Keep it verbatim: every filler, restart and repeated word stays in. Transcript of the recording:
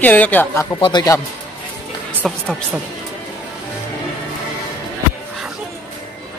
Ya, ya, aku foto ikam. Stop, stop, stop.